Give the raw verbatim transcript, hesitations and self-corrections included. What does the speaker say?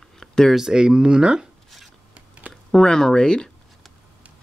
There's a Munna, Remoraid,